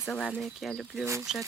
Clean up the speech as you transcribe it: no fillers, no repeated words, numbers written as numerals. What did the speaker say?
Зелений, як я люблю, вже.